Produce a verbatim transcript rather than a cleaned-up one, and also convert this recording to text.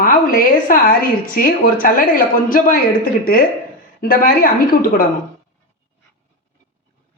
மாவு லேசாக ஆறிடுச்சு. ஒரு சல்லடையில் கொஞ்சமாக எடுத்துக்கிட்டு இந்த மாதிரி அமுக்கி விட்டுக்கிடணும்.